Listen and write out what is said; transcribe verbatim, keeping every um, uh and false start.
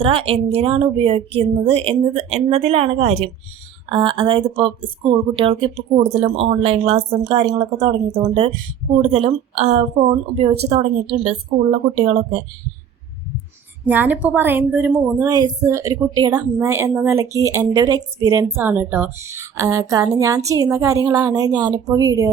എന്തിനാണ് ഉപയോഗിക്കുന്നത് എന്നത് എന്നതിലാണ് കാര്യം. അതായത് ഇപ്പോൾ സ്കൂൾ കുട്ടികൾക്ക് ഇപ്പോൾ കൂടുതലും ഓൺലൈൻ ക്ലാസ്സും കാര്യങ്ങളൊക്കെ തുടങ്ങിയതുകൊണ്ട് കൂടുതലും ഫോൺ ഉപയോഗിച്ച് തുടങ്ങിയിട്ടുണ്ട് സ്കൂളിലെ കുട്ടികളൊക്കെ. ഞാനിപ്പോൾ പറയുന്നത് ഒരു മൂന്ന് വയസ്സ് ഒരു കുട്ടിയുടെ അമ്മ എന്ന നിലയ്ക്ക് എൻ്റെ ഒരു എക്സ്പീരിയൻസ് ആണ് കേട്ടോ. കാരണം ഞാൻ ചെയ്യുന്ന കാര്യങ്ങളാണ് ഞാനിപ്പോൾ വീഡിയോ.